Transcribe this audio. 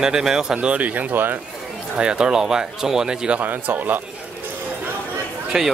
那这边有很多旅行团，哎呀，都是老外，中国那几个好像走了。这有。